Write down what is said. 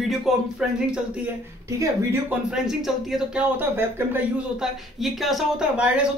Video conferencing चलती है, ठीक है, वीडियो कॉन्फ्रेंसिंग चलती है तो क्या होता है, वेबकैम का यूज होता है। ये क्या सा होता है, वायरलेस होता है।